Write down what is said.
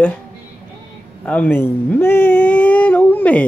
I mean, man, oh man.